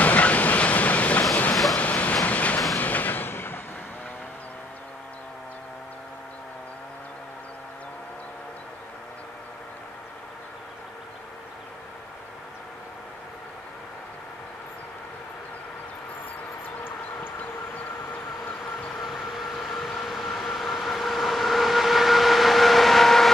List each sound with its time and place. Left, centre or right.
0.0 s train: left
1.5 s vehicle: centre
1.8 s train: left
2.8 s a sound: left
18.9 s train: centre